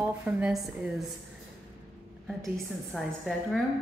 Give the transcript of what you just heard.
From this is a decent sized bedroom.